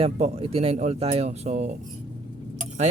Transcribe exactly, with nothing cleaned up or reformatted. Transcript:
Ayan po, eighty-nine all tayo. So,